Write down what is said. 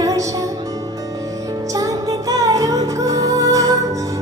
आशा, चांद तारों को।